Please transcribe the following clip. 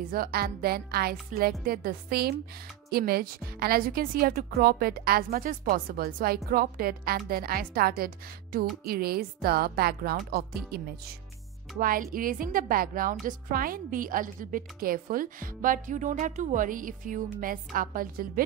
And then I selected the same image, and as you can see, you have to crop it as much as possible. So I cropped it and then I started to erase the background of the image. While erasing the background, just try and be a little bit careful, but you don't have to worry if you mess up a little bit.